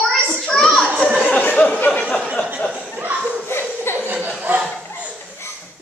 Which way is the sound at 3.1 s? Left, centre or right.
Right.